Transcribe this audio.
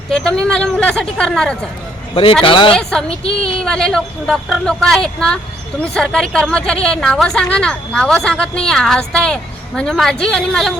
ते तर मी माझ्या मुलासाठी करणारच आहे. बरं, हे काळा आणि हे समितीवाले लोक, डॉक्टर लोक आहेत ना, तुम्ही सरकारी कर्मचारी आहे, नावं सांगा ना. नावं सांगत नाही, हसताय. म्हणजे माझी आणि माझ्या.